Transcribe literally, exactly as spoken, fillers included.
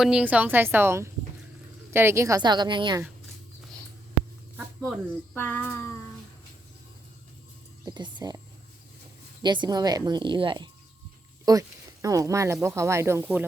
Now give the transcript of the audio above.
คนยิงสองใส่สอง จะได้กินข้าวเช้ากับหยังเนี่ย กับป่นปลา เป็นแต่แซ่บ เดี๋ยวสิมาแวะเมืองอีเอื้อย โอ้ยเอาออกมาแล้วบอกเขาไหวดวงคูณ.